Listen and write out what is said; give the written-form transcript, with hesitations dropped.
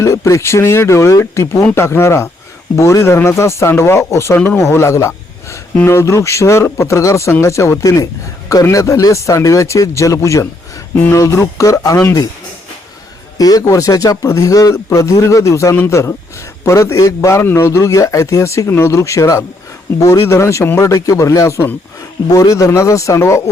प्रेक्षणीय डोळे टिपून टाकणारा बोरी धरणाचा सांडवा ओसांडून वाहू लागला. नळदुर्ग शहर पत्रकार संघाच्या वतीने करण्यात आले सांडव्याचे जलपूजन. नळदुर्गकर आनंदी. एक वर्षाच्या प्रदीर्घ प्रदीर्घ दिवसानंतर परत एक बार नळदुर्ग या ऐतिहासिक नळदुर्ग शहरात बोरी धरण 100% भरले असून बोरी धरणाचा सांडवा.